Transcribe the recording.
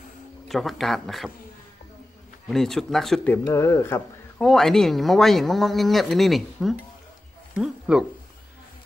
จอผักกาดนะครับ วันนี้ชุดหนักชุดเต็มเลยครับ โอ้ ไอ้นี่มาไว้อย่างงอกๆแงบๆ อยู่นี่นี่ ลูก